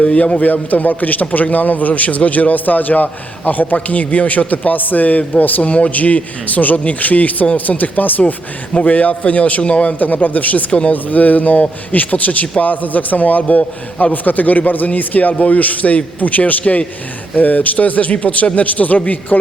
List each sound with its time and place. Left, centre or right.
0.0 s a man's voice: left
0.4 s a man's voice: left
3.8 s a man's voice: left
5.6 s a man's voice: left
6.0 s a man's voice: left
8.8 s a man's voice: left
10.0 s a man's voice: left
10.7 s a man's voice: left
10.9 s a man's voice: left
14.9 s a man's voice: left
17.3 s a man's voice: left
18.5 s a man's voice: left